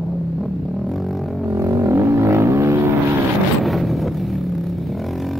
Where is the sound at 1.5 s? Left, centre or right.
Right.